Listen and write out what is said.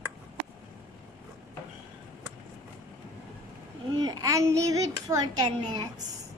And leave it for 10 minutes.